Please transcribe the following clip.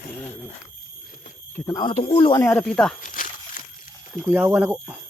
Kay tanaw na tong ulo ani adapita. Kung kuyawan ako.